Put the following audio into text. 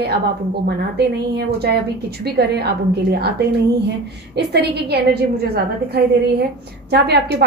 अब आप उनको मनाते नहीं हैं, वो चाहे अभी कुछ भी करें आप उनके लिए आते नहीं हैं। इस तरीके की एनर्जी मुझे ज़्यादा दिखाई दे रही है, जहाँ पे आपके।